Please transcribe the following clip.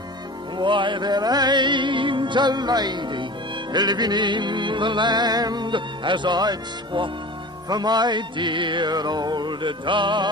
Why, there ain't a lady living in the land as I'd swap for my dear old